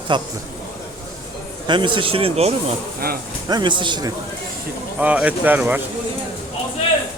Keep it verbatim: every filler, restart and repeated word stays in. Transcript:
Tatlı. Hemisi şirin, doğru mu? Ha. Hemisi şirin. Aa, etler var.